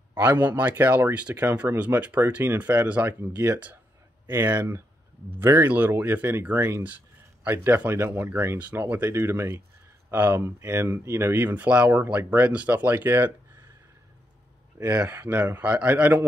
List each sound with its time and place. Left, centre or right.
0.3 s speech: right
5.3 s speech: right
11.4 s speech: right
14.9 s speech: right